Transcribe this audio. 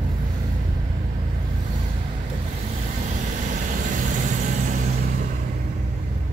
(no speech)